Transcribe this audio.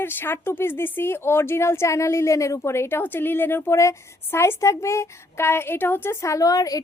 Shirt two piece দিছি original China লিলেনের উপরে। এটা হচ্ছে লিলেনের উপরে, সাইজ থাকবে, এটা হচ্ছে সালোয়ার।